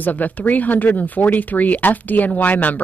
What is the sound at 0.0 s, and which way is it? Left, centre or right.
Speech, left.